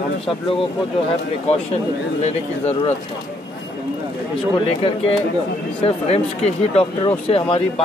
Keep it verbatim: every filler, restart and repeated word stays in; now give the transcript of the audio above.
हम सब लोगों को जो है प्रिकॉशन लेने की ज़रूरत है। इसको लेकर के सिर्फ रिम्स के ही डॉक्टरों से हमारी बात।